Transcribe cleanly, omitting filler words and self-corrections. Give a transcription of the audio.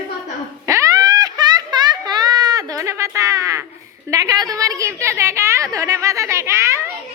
ধনে পাতা দেখাও, তোমার গিফটটা দেখাও, ধনে পাতা দেখাও।